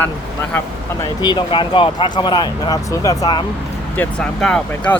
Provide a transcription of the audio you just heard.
นะครับท่านไหนที่ต้องการก็ทักเข้ามาได้นะครับ 083 739 89